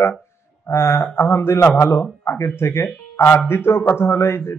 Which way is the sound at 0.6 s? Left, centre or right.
Left.